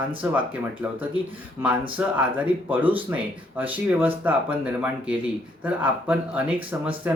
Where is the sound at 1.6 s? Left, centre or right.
Centre.